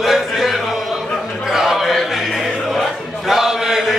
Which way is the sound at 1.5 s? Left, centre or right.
Centre.